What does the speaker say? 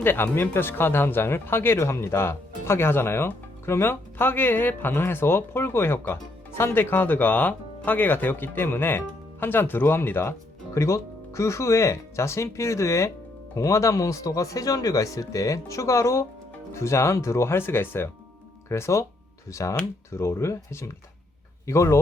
상대 앞면 표시 카드 한 장을 파괴를 합니다. 파괴하잖아요. 그러면 파괴에 반응해서 폴고의 효과, 상대 카드가 파괴가 되었기 때문에 한 장 드로우합니다. 그리고 그 후에 자신 필드에 공화당 몬스터가 세 종류가 있을 때 추가로 두 장 드로우 할 수가 있어요. 그래서 두 장 드로우를 해줍니다. 이걸로.